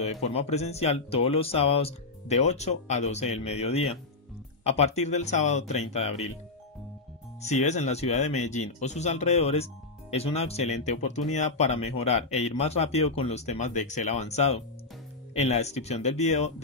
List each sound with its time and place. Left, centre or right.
0.0 s speech: centre
7.4 s speech: centre